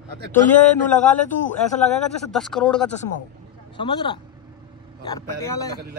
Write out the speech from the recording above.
तो ये नू लगा ले तू, ऐसा लगेगा जैसे 10 करोड़ का चश्मा हो, समझ रहा यार। पटियाला।